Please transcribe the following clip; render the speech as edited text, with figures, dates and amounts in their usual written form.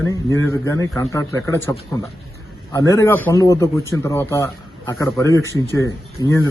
Engineer కానీ contractor ఎక్కడా చెప్పకుండా ఆ నేరుగా పనుల వద్దకు వచ్చిన తర్వాత అక్కడ పర్యవేక్షించే ఇంజనీర్.